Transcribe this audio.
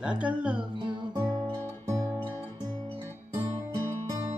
Like I love you.